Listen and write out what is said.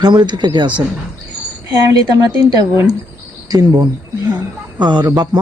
ফ্যামিলিতে কে কে আছেন? ফ্যামিলিতে আমরা তিনটা বোন। তিন বোন। হ্যাঁ। আর বাপ মা?